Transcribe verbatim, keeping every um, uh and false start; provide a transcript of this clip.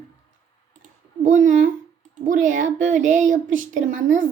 Bunu buraya böyle yapıştırmanız.